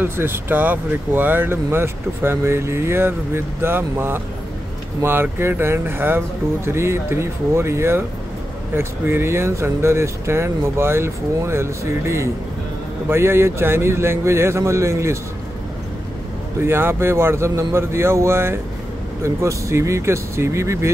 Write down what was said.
Staff required must familiar with the market and have 2, 3, 3, 4 year experience, understand mobile phone LCD। तो भैया ये Chinese language है, समझ लो English. तो यहाँ पे व्हाट्सअप नंबर दिया हुआ है, तो इनको सीवी के सीवी भी भेज।